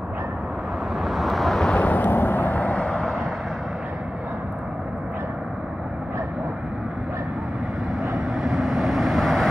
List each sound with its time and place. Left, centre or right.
1.0 s vehicle: centre
1.7 s a sound: left
8.4 s vehicle: centre